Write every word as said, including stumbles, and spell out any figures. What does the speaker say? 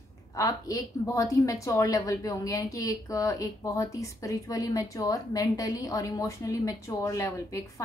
आप एक बहुत ही मैच्योर लेवल पे होंगे, यानी कि एक एक बहुत ही spiritually mature, mentally और emotionally mature level पे, एक।